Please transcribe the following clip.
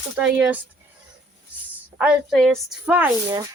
Tutaj jest, ale to jest fajnie.